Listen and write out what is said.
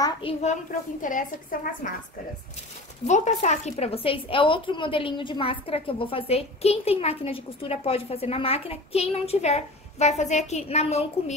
E vamos para o que interessa, que são as máscaras. Vou passar aqui pra vocês, é outro modelinho de máscara que eu vou fazer. Quem tem máquina de costura pode fazer na máquina, quem não tiver, vai fazer aqui na mão comigo.